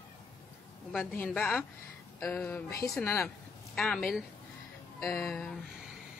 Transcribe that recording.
وبدهن بقى بحيث ان أنا اعمل.